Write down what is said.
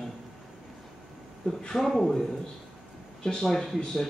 The trouble is, just like you said.